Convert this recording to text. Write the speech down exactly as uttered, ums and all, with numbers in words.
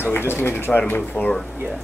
So we just need to try to move forward. Yeah.